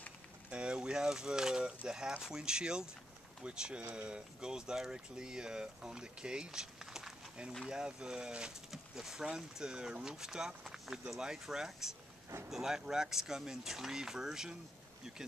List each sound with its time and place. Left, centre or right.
0.5 s speech: right